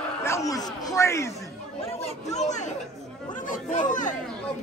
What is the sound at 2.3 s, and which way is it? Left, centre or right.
Speech, left.